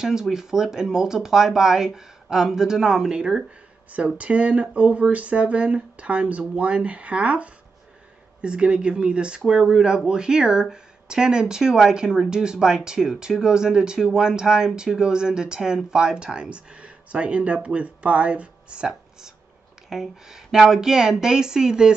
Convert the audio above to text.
We flip and multiply by the denominator. So 10 over 7 times 1/2 is going to give me the square root of, well here, 10 and 2 I can reduce by 2. 2 goes into 2 one time, 2 goes into 10 5 times. So I end up with 5/7. Okay. Now again, they see this.